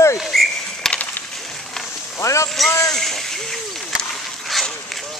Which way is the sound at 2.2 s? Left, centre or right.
Left.